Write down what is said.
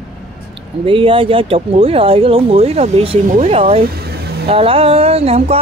Bị do chụp mũi rồi, cái lỗ mũi rồi bị xì mũi rồi. Rồi đó, ngày hôm qua.